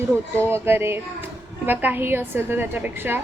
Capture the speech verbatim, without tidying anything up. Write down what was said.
होतो वगैरे किंवा काही असेल तर त्याच्यापेक्षा.